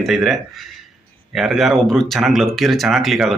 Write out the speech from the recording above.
ಅಂತ ಇದ್ದರೆ ಯಾರಿಗಾರ ಒಬ್ರು ಚೆನ್ನಾಗಿ ಲಕ್ಕಿದ್ರೆ ಚೆನ್ನಾಗಿ ಕ್ಲಿಕ್ ಆಗುತ್ತೆ.